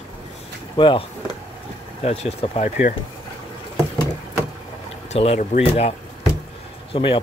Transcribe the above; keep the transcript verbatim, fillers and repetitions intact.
Well, that's just a pipe here to let her breathe out. So maybe I'll